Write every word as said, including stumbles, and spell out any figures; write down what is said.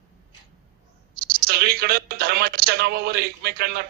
सगळीकडे धर्माच्या नावावर एकमेकांना.